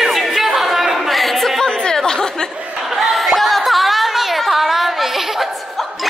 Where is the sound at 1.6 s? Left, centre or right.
Centre.